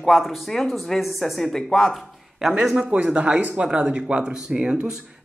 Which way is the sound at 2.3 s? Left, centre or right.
Centre.